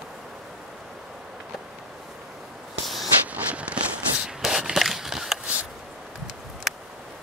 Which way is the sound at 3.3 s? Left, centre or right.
Right.